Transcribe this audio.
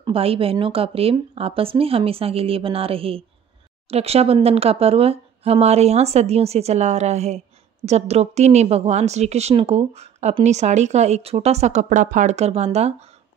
भाई बहनों का प्रेम आपस में हमेशा के लिए बना रहे। रक्षाबंधन का पर्व हमारे यहाँ सदियों से चला आ रहा है। जब द्रौपदी ने भगवान श्री कृष्ण को अपनी साड़ी का एक छोटा सा कपड़ा फाड़कर बांधा।